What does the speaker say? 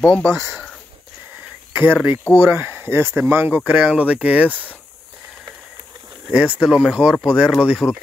Bombas, qué ricura este mango, créanlo de que es de lo mejor poderlo disfrutar.